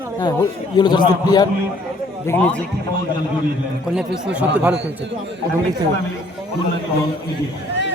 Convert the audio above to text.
হ্যাঁ, ইয়েলো জার্সির প্লেয়ার দেখে নিয়েছি। কন্যা ফিক্স সত্যি ভালো খেলছে প্রথম দিক থেকে। কল্যাণী দল এগিয়ে।